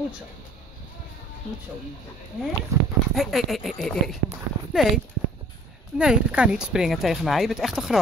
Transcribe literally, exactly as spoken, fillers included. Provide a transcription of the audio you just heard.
Goed zo. Goed zo. Hé, hé, hé, hé, hé. Nee. Nee, dat kan niet springen tegen mij. Je bent echt te groot.